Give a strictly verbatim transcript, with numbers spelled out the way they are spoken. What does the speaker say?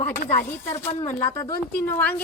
भाजी झाली तर पण म्हणलं आता दोन तीन वांगे.